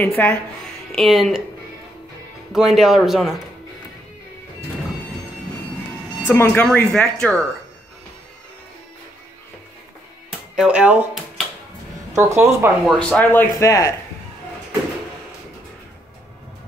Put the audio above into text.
In fact, in Glendale, Arizona. It's a Montgomery Vector. LL. Door close button works. I like that.